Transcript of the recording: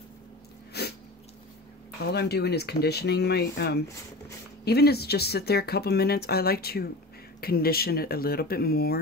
All I'm doing is conditioning my, even if it's just sit there a couple minutes, I like to condition it a little bit more.